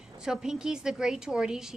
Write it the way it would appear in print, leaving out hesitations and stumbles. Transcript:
So Pinky's the gray tortie.